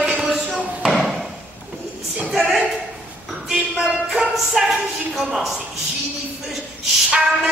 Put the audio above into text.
Émotion. C'est avec des meubles comme ça que j'ai commencé. J'y n'y fais jamais.